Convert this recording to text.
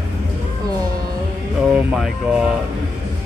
Oh. Oh my God.